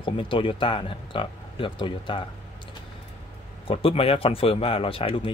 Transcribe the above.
ผมเป็นโตโยต้านะฮะก็เลือกโตโยต้า กดปุ๊บมันจะ confirm ว่าเราใช้รูปนี้